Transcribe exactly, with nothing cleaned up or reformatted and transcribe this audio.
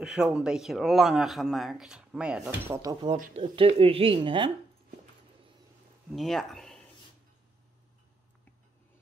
Zo een beetje langer gemaakt. Maar ja, dat valt ook wel te zien, hè? Ja.